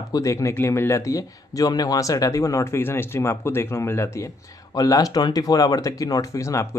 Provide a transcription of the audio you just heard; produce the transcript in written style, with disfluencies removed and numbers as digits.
आपको देखने के लिए मिल जाती है। जो हमने वहाँ से हटा दी वो नोटिफिकेशन हिस्ट्री में आपको देखने को मिल जाती है। और लास्ट 24 our तक की नोटिफिकेशन आपको।